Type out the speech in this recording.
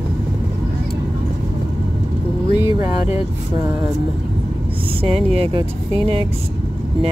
Rerouted from San Diego to Phoenix.